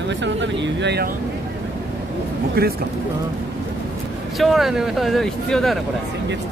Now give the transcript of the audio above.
嫁さんのために指輪いらん？僕ですか？将来の嫁さんのために必要だよね、これ。先月。